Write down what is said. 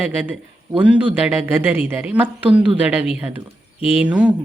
ಒಂದು ದಡಗದರಿದರೆ ಮತ್ತೊಂದು ದಡವಿಹದು. ಏನೂ.